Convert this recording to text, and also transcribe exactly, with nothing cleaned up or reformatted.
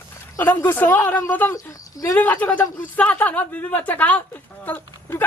एकदम गुस्सा और हम मतलब बीवी बच्चे को जब गुस्सा आता ना बीवी बच्चे का तो रुका।